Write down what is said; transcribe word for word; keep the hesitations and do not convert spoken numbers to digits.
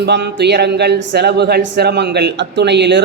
இன்பம், துயரங்கள், செலவுகள், சிரமங்கள் அத்துணையிலிருந்து.